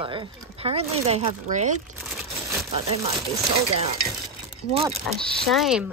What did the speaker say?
Apparently they have red, but they might be sold out. What a shame.